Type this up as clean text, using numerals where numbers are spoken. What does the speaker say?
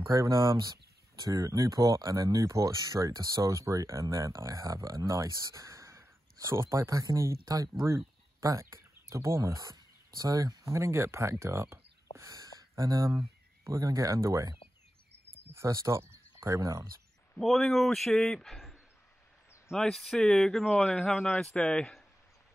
Craven Arms to Newport, and then Newport straight to Salisbury, and then I have a nice sort of bikepacking type route back to Bournemouth. So I'm going to get packed up and we're going to get underway. First stop, Craven Arms. Morning all sheep. Nice to see you. Good morning. Have a nice day.